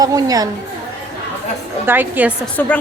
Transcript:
Ngunyan. Darkest. Sobrang